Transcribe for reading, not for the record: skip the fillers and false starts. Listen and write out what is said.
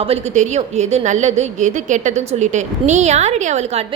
அவளுக்கு தெரியும் எது நல்லது எது கெட்டதுன்னு சொல்லிட்டு. நீ யாரடி அவளுக்கு அட்வைஸ்?